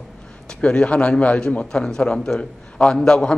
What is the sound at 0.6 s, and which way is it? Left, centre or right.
A man's voice, left.